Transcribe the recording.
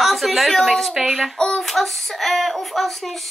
Is dat leuk om mee te spelen? Of als nu.